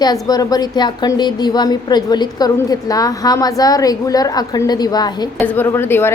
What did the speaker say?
त्याचबरोबर इथे अखंड दिवा मी प्रज्वलित करून घेतला. हा माझा रेग्युलर अखंड दिवा आहे. त्याचबरोबर देवाऱ्यात.